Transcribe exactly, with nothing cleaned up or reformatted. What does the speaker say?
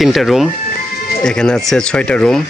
তিনটা রুম, এখানে আছে ছয়টা রুম।